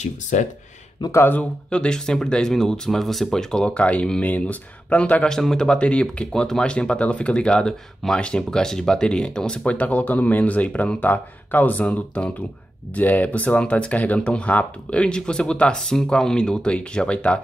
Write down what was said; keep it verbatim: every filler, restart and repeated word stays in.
Certo? No caso, eu deixo sempre dez minutos, mas você pode colocar aí menos para não estar gastando muita bateria, porque quanto mais tempo a tela fica ligada, mais tempo gasta de bateria. Então você pode estar colocando menos aí para não estar causando tanto, é, para o celular não estar descarregando tão rápido. Eu indico você botar cinco a um minuto aí, que já vai estar.